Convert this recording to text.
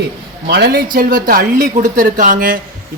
மழலை செல்வத்தை அள்ளி கொடுத்துருக்காங்க.